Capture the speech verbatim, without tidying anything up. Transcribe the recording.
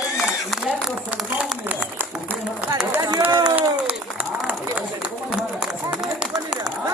Leandro Sermonio. Ustedes van a... Ah, ¿cómo les va la clase? ¿Bien?